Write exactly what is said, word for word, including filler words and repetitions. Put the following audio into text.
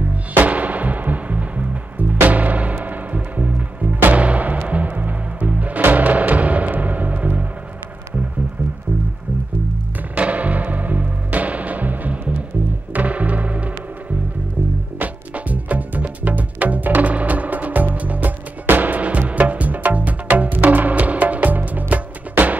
(no speech)